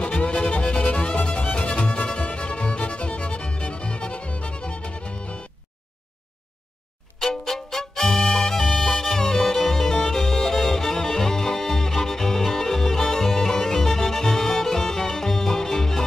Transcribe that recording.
(no speech)